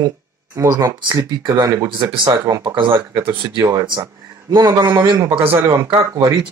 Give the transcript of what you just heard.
Можно слепить когда-нибудь, записать вам, показать, как это все делается. Но на данный момент мы показали вам, как варить.